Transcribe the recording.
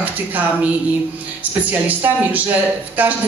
Praktykami i specjalistami, że w każdym